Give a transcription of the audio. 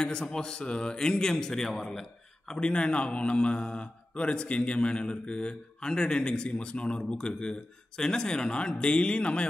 எனக்கு சப்போஸ் என் கேம் சரியாக வரல அப்படின்னா என்ன ஆகும்? நம்ம டுவரெட்ஸ்க்கு என் கேம் மேனுவல் இருக்குது, 100 எண்டிங் சீமஸ்னு ஒரு புக் இருக்குது. ஸோ என்ன செய்கிறோன்னா டெய்லி நம்ம